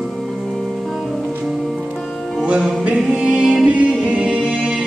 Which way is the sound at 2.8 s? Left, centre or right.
Centre.